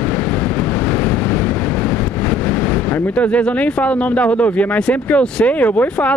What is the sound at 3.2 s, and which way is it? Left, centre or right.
Speech, left.